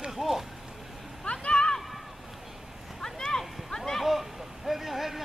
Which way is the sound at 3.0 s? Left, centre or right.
Left.